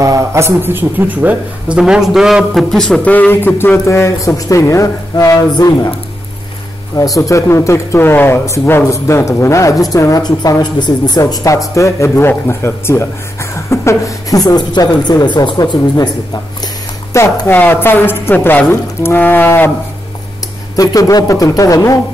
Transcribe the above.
Асиметрични ключове, за да може да подписвате и криптирате съобщения за имейл. Съответно, тъй като си говорим за студената война, единственият начин това нещо да се изнесе от щатите е било на хартия. И са разпечатали целия source code, са го изнесли там. Да, това нещо какво прави? Тъй като е било патентовано,